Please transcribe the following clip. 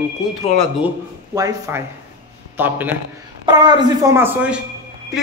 Controlador Wi-Fi. Top, né? Para maiores informações,